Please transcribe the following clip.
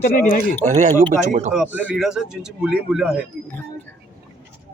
अरे आयो बच्चू बैठो. आपले लीडर्स आहेत ज्यांची मुली मुलं आहेत.